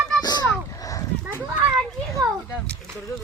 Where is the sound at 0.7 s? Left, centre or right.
Left.